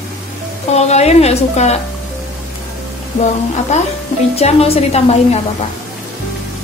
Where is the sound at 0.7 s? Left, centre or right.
Left.